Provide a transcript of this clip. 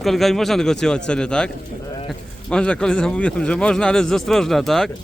Kolegami można negocjować ceny, tak? Można, koledzy mówią, że można, ale jest ostrożna, tak?